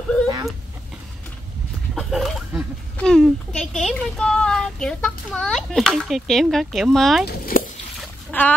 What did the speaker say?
Chị Kiếm mới có kiểu tóc mới. Chị Kiếm có kiểu mới.